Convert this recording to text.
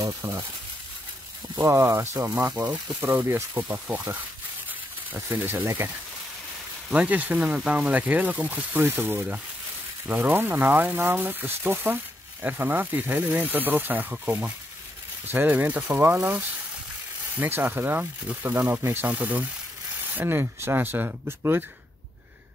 Vanaf. Hoppa, zo maken we ook de Proteus koppen vochtig. Dat vinden ze lekker. Plantjes vinden het namelijk heerlijk om gesproeid te worden. Waarom? Dan haal je namelijk de stoffen ervan af die het hele winter erop zijn gekomen. Dus de hele winter verwaarloosd. Niks aan gedaan. Je hoeft er dan ook niks aan te doen. En nu zijn ze besproeid.